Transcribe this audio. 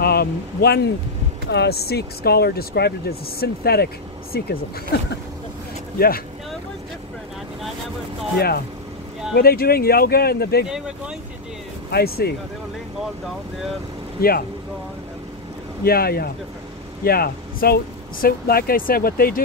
One Sikh scholar described it as a synthetic Sikhism. Yeah. No, it was different. I mean, I never thought. Yeah. Yeah. Were they doing yoga in the big? They were going to do. I see. Yeah, they were laying all down there. Yeah. Shoes on and everything, you know. Yeah, yeah. Different. Yeah. So like I said, what they do.